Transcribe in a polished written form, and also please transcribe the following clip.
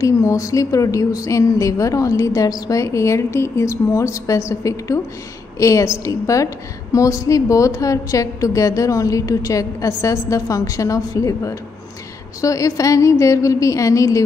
Mostly produced in liver only, that's why ALT is more specific to AST, but mostly both are checked together only to assess the function of liver. So if any there will be any